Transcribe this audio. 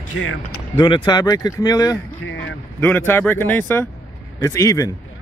Cam. Doing a tiebreaker, Camelia? Yeah, Cam. Doing a tiebreaker, Nasa? It's even.